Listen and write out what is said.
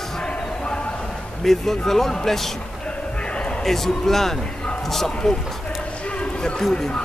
May the Lord bless you as you plan to support the building.